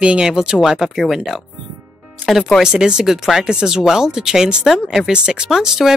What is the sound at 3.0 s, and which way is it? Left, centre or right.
Speech, centre.